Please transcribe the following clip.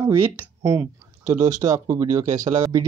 With whom. तो दोस्तों आपको वीडियो कैसा लगा?